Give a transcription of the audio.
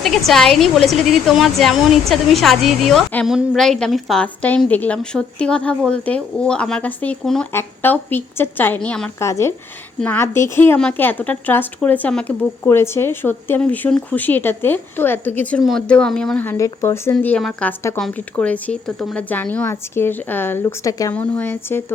থেকে চাইনি, বলেছিল দিদি তোমার যেমন ইচ্ছা তুমি সাজিয়ে দিও। এমন ব্রাইড আমি ফার্স্ট টাইম দেখলাম। সত্যি কথা বলতে ও আমার কাছ থেকে কোনো একটাও পিকচার চায়নি আমার কাজের, না দেখেই আমাকে এতটা ট্রাস্ট করেছে, আমাকে বুক করেছে। সত্যি আমি ভীষণ খুশি এটাতে। তো এত কিছুর মধ্যেও আমি আমার 100% দিয়ে আমার কাজটা কমপ্লিট করেছি। তো তোমরা জানিও আজকের লুকসটা কেমন হয়েছে। তো।